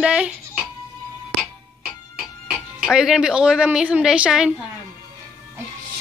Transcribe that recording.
Someday? Are you gonna be older than me someday, Shine?